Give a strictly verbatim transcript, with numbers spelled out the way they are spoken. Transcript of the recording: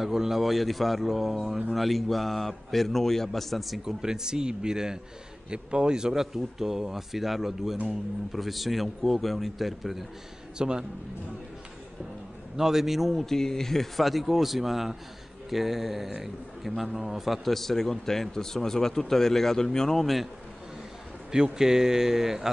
Con la voglia di farlo in una lingua per noi abbastanza incomprensibile e poi soprattutto affidarlo a due non professionisti, a un cuoco e a un interprete. Insomma, nove minuti faticosi ma che, che mi hanno fatto essere contento, insomma, soprattutto aver legato il mio nome più che a